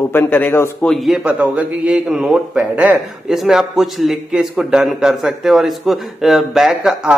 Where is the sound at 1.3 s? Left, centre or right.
Centre.